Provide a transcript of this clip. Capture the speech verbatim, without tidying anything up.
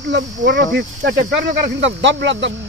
वो रथिस या ट्रैक्टर में करथिन तब दब दब।